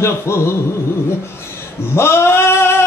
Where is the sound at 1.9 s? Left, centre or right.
Left.